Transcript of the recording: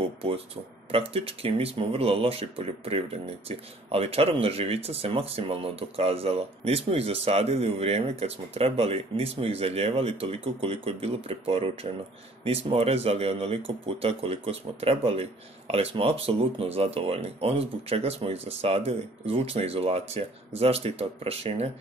Uputstvu. Praktički, mi smo vrlo loši poljoprivrednici, ali čarobna živica se maksimalno dokazala. Nismo ih zasadili u vrijeme kad smo trebali, nismo ih zalijevali toliko koliko je bilo preporučeno, nismo orezali onoliko puta koliko smo trebali, ali smo apsolutno zadovoljni. Ono zbog čega smo ih zasadili, zvučna izolacija, zaštita od prašine.